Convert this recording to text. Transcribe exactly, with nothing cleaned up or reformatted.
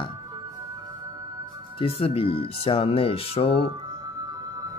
第四笔向内收。